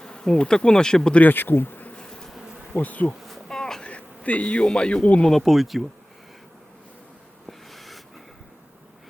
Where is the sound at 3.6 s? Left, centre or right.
Centre.